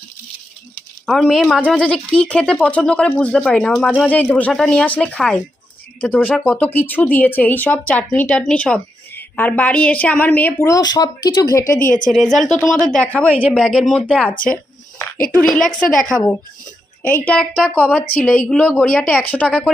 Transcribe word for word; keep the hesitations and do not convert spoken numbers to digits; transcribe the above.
আমার মেয়ে মাঝে মাঝে যে কী খেতে পছন্দ করে বুঝতে পারি না। আমার মাঝে মাঝে এই ধোসাটা নিয়ে আসলে খাই। তো ধোসা কত কিছু দিয়েছে, এই সব চাটনি টাটনি সব। আর বাড়ি এসে আমার মেয়ে পুরো সব কিছু ঘেটে দিয়েছে। রেজাল্ট তো তোমাদের দেখাবো, এই যে ব্যাগের মধ্যে আছে, একটু রিল্যাক্সে দেখাবো। এইটা একটা কভার ছিল, এইগুলো গড়িয়াহাটে একশো টাকা করে।